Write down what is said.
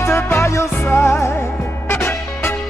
By your side.